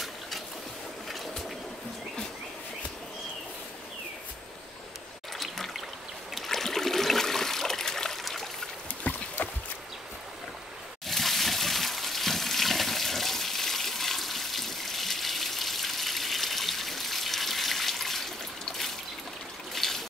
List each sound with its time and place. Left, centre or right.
5.4 s trickle: centre
6.3 s water: centre
9.1 s a sound: left
11.1 s water: centre
19.7 s water: centre